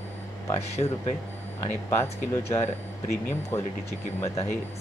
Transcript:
500 रुपये आणि 5 kilo jar premium क्वालिटीची किंमत आहे.